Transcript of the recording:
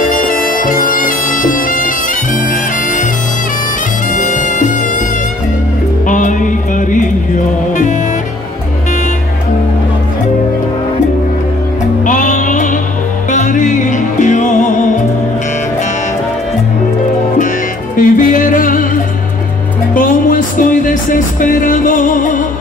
Ay, cariño, ay, cariño, si vieras cómo estoy desesperado.